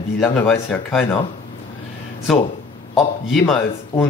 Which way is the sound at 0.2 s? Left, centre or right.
Centre.